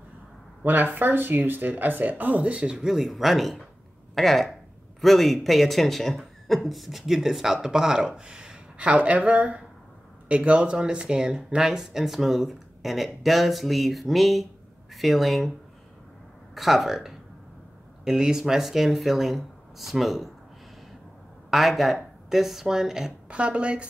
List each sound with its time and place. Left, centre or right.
0.7 s speech: right; by 15.5 s centre
16.5 s speech: centre
21.5 s speech: centre
23.3 s speech: centre